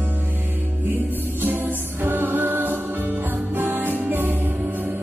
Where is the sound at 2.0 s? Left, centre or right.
Right.